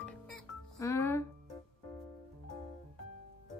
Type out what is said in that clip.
응.